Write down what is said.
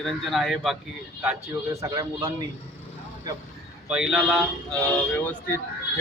निरंजन आहे, बाकी काची वगैरे सगळ्या मुलांनी त्या बैलाला व्यवस्थित.